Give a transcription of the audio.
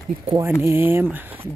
Ni kwa neema.